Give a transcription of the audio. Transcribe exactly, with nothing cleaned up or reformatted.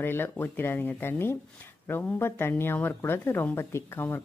முறையில் ஊற்றிடாதீங்க. தண்ணி ரொம்ப தண்ணியாகவும் இருக்கக்கூடாது, ரொம்ப திக்காகவும் இருக்கக்கூடாது.